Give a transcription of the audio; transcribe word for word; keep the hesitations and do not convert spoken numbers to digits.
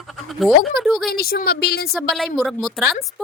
Ug madugay ni siyang mabilin sa balay, murag mo transform.